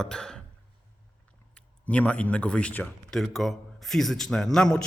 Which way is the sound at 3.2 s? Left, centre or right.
Centre.